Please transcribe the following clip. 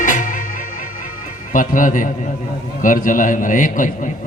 પથરા છે ઘર ચલાવે મારે એક જ.